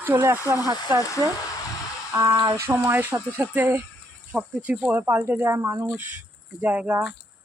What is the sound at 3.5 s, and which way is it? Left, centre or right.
Speech, right.